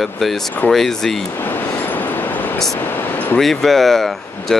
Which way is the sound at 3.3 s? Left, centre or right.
Centre.